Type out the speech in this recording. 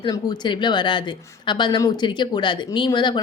நமக்கு உச்சரிப்பில் வராது. அப்போ அது நம்ம உச்சரிக்க கூடாது. மீம் தான்.